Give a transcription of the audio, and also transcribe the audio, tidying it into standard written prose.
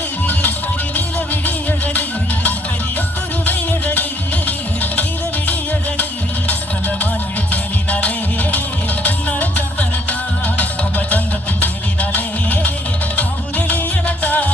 കരിനീല വിഴിയഴക്, കരിയത്തൊരുമയഴക്, നീലമിഴിയഴക്, നല്ല മാൻമിഴി ചേലിനാലേ കണ്ണാരം ചാർത്തനട്ടാ, ചന്തത്തിൻ ചേലിനാലേ കാവുതെളിയണട്ടാ.